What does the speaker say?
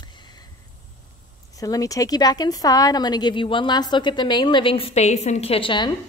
So let me take you back inside. I'm going to give you one last look at the main living space and kitchen.